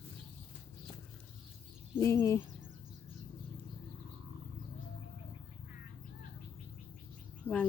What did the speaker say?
นี่ วาง